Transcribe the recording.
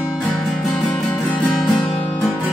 (no speech)